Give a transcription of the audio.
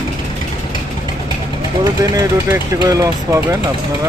প্রতিদিন এই রুটে একটি করে লঞ্চ পাবেন আপনারা।